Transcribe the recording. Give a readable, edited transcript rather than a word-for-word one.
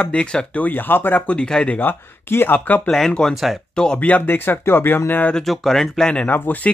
आप देख सकते हो यहाँ पर आपको दिखाई देगा कि आपका प्लान कौन सा है। तो अभी आप देख सकते हो अभी हमने जो करंट प्लान है ना वो